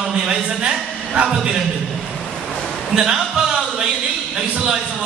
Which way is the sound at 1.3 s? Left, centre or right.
Centre.